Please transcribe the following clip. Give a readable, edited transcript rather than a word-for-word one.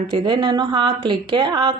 ಕಾಣ್ತಿದೆ. ನಾನು ಹಾಕಲಿಕ್ಕೆ.